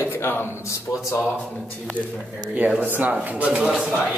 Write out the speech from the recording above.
Like, splits off into two different areas. Yeah, let's not continue. Let's not.